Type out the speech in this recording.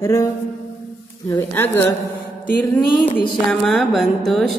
ર. હવે આગળ, તીરની દિશામાં બનતો.